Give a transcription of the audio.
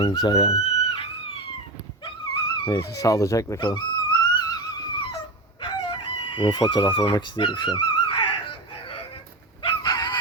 Güzel yani. Neyse, sağlıcakla kalın. Bunu fotoğraflamak istiyorum şu an.